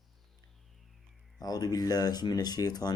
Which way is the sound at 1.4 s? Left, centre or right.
Left.